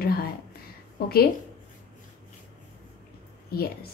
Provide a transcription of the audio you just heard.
रहा है। Okay, yes.